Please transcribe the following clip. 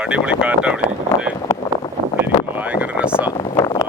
അടിപൊളി കാറ്റാ അവിടെ ഇരിക്കുന്നത്. ഇവിടെ ഇരിക്കുമ്പോൾ ഭയങ്കര രസമാണ്.